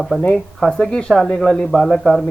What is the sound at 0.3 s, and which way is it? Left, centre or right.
A man's voice, centre.